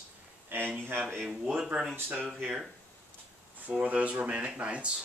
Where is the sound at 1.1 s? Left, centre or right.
Centre.